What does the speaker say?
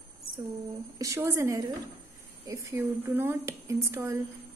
So it shows an error if you do not install.